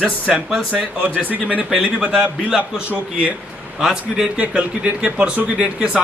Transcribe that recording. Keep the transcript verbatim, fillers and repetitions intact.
Just samples है। और जैसे कि मैंने पहले भी बताया, बिल आपको शो किए आज की डेट के, कल की डेट के, परसों की डेट के साथ।